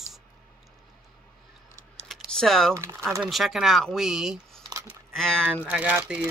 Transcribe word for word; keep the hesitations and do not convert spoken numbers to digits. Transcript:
So I've been checking out Weee, and I got these.